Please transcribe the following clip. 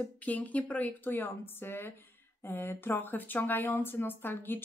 Pięknie projektujący, trochę wciągający, nostalgiczny.